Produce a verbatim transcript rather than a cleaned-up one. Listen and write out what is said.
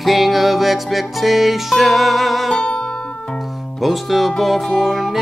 King of expectation, poster boy for.